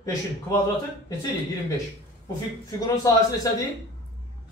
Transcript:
5-in kvadratı neçə eləyir? 25. Bu fiqurun sahəsi neçədir?